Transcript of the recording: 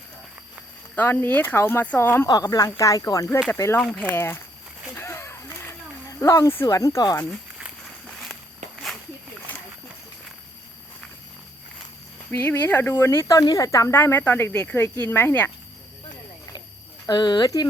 ตอนนี้เขามาซ้อมออกกำลังกายก่อนเพื่อจะไปล่องแพ ล่องสวนก่อน หวีหวีเธอดูนี่ต้นนี้เธอจำได้ไหมตอนเด็กๆเคยกินไหมเนี่ย เออที่